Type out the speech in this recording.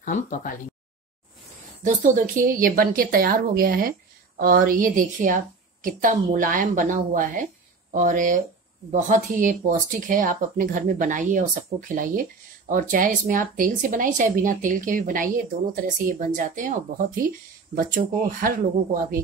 हम पका लेंगे। दोस्तों देखिए ये बन के तैयार हो गया है और ये देखिए आप कितना मुलायम बना हुआ है और बहुत ही ये पौष्टिक है। आप अपने घर में बनाइए और सबको खिलाइए। और चाहे इसमें आप तेल से बनाइए चाहे बिना तेल के भी बनाइए, दोनों तरह से ये बन जाते हैं और बहुत ही बच्चों को, हर लोगों को आप ये।